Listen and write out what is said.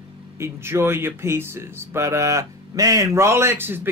Enjoy your pieces. But man, Rolex has